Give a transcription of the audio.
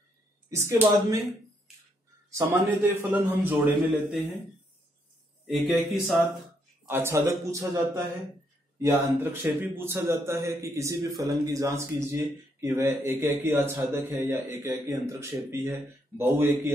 इसके बाद में सामान्यतः फलन हम जोड़े में लेते हैं, एक एक ही साथ आच्छादक पूछा जाता है या अंतर्क्षेपी पूछा जाता है कि किसी भी फलन की जांच कीजिए कि वह एक एक ही आच्छादक है या एक एक ही अंतर्क्षेपी है, बहु एक ही।